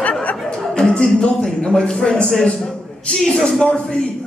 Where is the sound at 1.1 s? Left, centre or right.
Left.